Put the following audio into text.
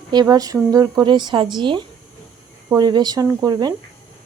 এবার সুন্দর করে সাজিয়ে পরিবেশন করবেন।